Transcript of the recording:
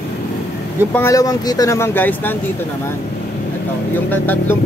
Yung pangalawang kita naman guys, nandito naman. Ito, yung tatlong